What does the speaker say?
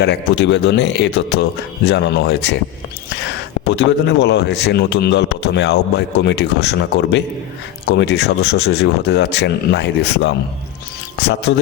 এক প্রতিবেদনে এ তথ্য জানানো হয়েছে। প্রতিবেদনে বলা হয়েছে, নতুন দল প্রথমে আহ্বায়ক কমিটি ঘোষণা করবে। কমিটির সদস্য সচিব হতে যাচ্ছেন নাহিদ ইসলাম। ছাত্রদের।